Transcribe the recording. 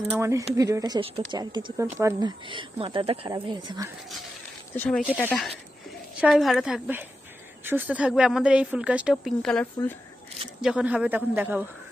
মানে ভিডিওটা শেষ করছি, আর কিছুক্ষণ পর না মাথাটা খারাপ হয়ে গেছে আমার। তো সবাইকে টাটা, সবাই ভালো থাকবে, সুস্থ থাকবে। আমাদের এই ফুল গাছটাও পিঙ্ক কালার ফুল যখন হবে তখন দেখাবো।